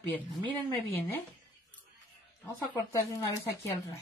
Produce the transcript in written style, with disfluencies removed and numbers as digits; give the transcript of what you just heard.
Pierna. Mírenme bien, ¿eh? Vamos a cortar de una vez aquí al ras.